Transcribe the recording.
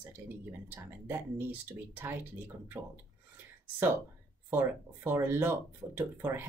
At any given time, and that needs to be tightly controlled. So for a